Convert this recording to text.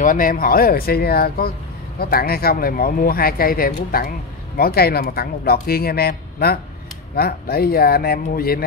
Anh em hỏi rồi xây có tặng hay không thì mỗi mua hai cây thì em cũng tặng, mỗi cây là mà tặng một đọt riêng anh em. Đó, đó để anh em mua vậy anh.